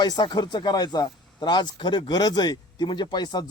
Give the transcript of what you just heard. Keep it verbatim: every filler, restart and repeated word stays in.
पैसा खर्च करायचा, तर आज खरं गरज आहे ती म्हणजे पैसा.